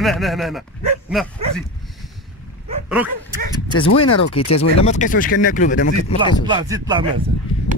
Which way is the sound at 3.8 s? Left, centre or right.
Left.